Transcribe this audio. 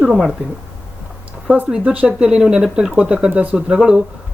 ಶುರು ಮಾಡ್ತೀನಿ. ಫಸ್ಟ್ ವಿದ್ಯುತ್ ಶಕ್ತಿಯಲ್ಲಿ ನೀವು ನೆನಪಿನಲ್ಲಿಟ್ಕೋತಕ್ಕಂಥ ಸೂತ್ರಗಳು.